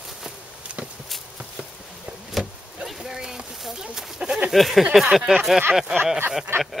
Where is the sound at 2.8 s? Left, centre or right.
Centre.